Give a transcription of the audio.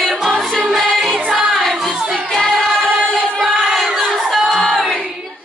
One too many times just to get out of the crimes. I'm sorry.